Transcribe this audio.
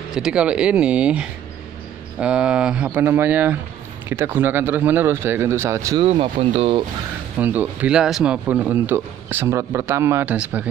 Jadi kalau ini kita gunakan terus-menerus, baik untuk salju maupun untuk bilas maupun untuk semprot pertama dan sebagainya.